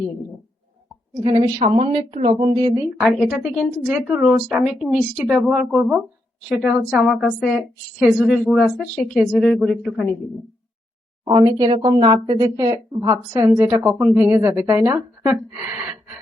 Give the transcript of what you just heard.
দিয়ে দিব। এখানে আমি সামান্য একটু লবণ দিয়ে দিই। আর এটাতে কিন্তু যেহেতু রোস্ট, আমি একটু মিষ্টি ব্যবহার করব, সেটা হচ্ছে আমার কাছে খেজুরের গুড় আছে, সেই খেজুরের গুড় একটুখানি দিব। অনেক এরকম নাড়তে দেখে ভাবছেন যে এটা কখন ভেঙে যাবে, তাই না?